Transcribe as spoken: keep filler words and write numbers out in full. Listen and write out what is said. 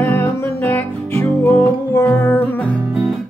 Am an actual worm.